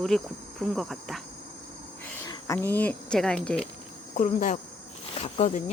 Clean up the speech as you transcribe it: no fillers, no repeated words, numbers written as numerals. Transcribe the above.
물이 고픈 것 같다. 아니, 제가 이제 구름다육 갔거든요.